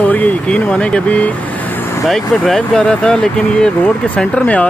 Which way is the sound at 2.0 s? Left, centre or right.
Centre.